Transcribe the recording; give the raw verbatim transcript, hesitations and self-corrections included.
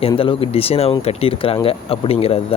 எந்த அளவுக்கு டிசைனாகவும் கட்டியிருக்கிறாங்க அப்படிங்கிறது தான்.